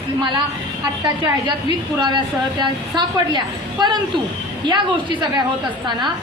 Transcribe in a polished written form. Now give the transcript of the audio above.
मला आत्ताच्या ह्याच्यात विथ पुराव्यासह त्या सापडल्या. परंतु या गोष्टी सगळ्या होत असताना.